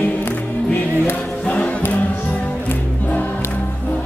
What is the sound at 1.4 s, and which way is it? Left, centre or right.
Music, left.